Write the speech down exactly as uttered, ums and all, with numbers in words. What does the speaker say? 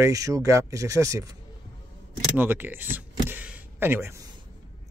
Shoe gap is excessive. Not the case. Anyway.